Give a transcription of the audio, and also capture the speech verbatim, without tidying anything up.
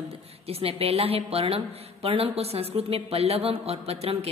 जिसमें पहला है पर्णम। पर्णम को संस्कृत में पल्लवम और पत्रम।